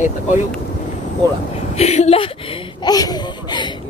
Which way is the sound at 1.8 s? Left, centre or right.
Left.